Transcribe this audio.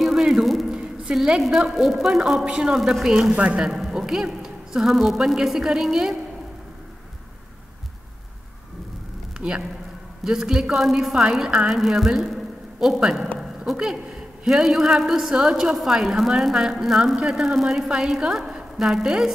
You will do, select the open option of the paint button. Okay, so हम open कैसे करेंगे? Yeah, just click on the file and here will open. Okay, here you have to search your file. हमारा नाम क्या था हमारी file का? That is